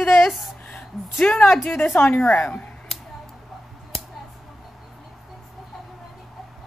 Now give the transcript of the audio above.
This. Do not do this on your own.